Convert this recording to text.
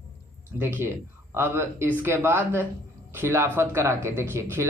देखिए अब इसके बाद खिलाफत करा के देखिए।